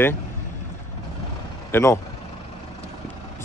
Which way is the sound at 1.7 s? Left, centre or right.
Centre.